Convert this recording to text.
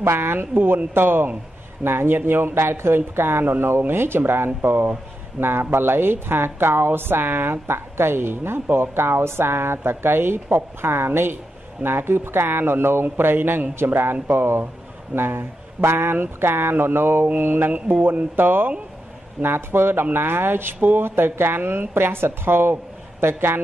បាន4តងណា។ ញាតិញោមដែលឃើញផ្កាននងឯចម្រើនពរណា បាលីថាកោសាតកីណា ពកោសាតកីបុប្ផានិណា គឺផ្កាននងព្រៃហ្នឹងចម្រើនពរណា។ បានផ្កាននងនឹង4តងណា ធ្វើដំណើរឆ្ពោះទៅកាន់ព្រះសទ្ធោប ទៅកាន់